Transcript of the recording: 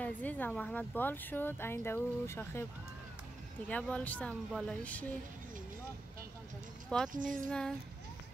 عزیز، عمو احمد بال شد، این ده او شاخه دیگه بال شد، هم بالایشی باد می‌زنه.